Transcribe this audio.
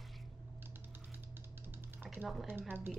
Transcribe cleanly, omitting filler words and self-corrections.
I cannot let him have the